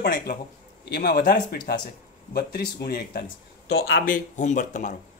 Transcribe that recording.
પણ એક લખો, એમાં વધારે સ્પીડ થશે, 32 ગુણ્યા 41. તો આ બે હોમવર્ક તમારું.